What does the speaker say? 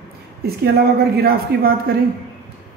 इसके अलावा अगर गिराफ की बात करें।